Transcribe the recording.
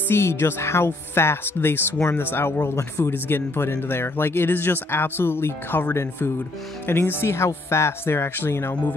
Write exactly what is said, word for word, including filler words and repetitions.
See just how fast they swarm this outworld when food is getting put into there. Like, it is just absolutely covered in food. And you can see how fast they're actually, you know, moving.